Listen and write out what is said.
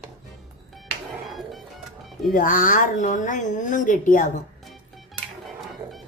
இது ஆறணுன்னா இன்னும் கெட்டியாகும்.